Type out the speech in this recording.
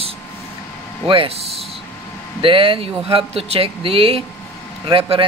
West. Then you have to check the reference.